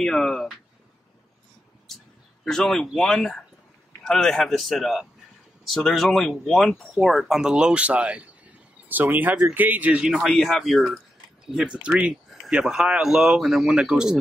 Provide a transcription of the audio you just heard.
There's only one, how do they have this set up? So there's only one port on the low side. So when you have your gauges, you know how you have the three, you have a high, a low, and then one that goes to the